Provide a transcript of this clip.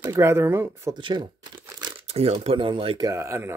I grab the remote, flip the channel. You know, putting on like, I don't know.